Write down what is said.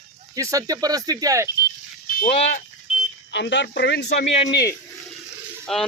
ही सत्य परिस्थिती आहे व आमदार प्रवीण स्वामी यांनी.